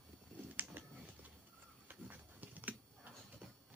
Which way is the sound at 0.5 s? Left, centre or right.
Right.